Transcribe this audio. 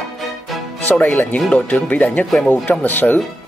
Sau đây là những đội trưởng vĩ đại nhất của MU trong lịch sử.